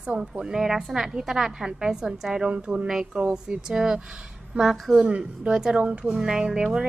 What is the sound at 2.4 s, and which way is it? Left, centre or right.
Speech, right.